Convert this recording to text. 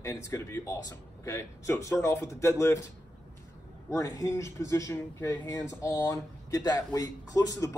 and it's gonna be awesome, okay? So starting off with the deadlift, we're in a hinge position, okay? Hands on, get that weight close to the